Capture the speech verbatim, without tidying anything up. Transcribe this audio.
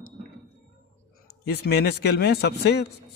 इस main scale में सबसे।